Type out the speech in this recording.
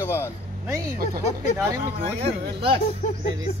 नहीं, आपके नारे में जोश नहीं है।